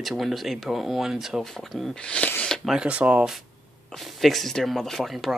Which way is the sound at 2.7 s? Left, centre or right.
Right.